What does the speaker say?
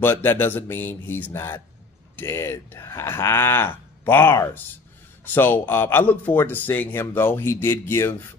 But that doesn't mean he's not dead. Ha ha. Bars. So I look forward to seeing him, though. He did give